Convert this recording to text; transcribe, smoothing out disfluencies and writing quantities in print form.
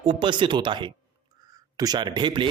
उपस्थित होत आहे. तुषार ढेपले.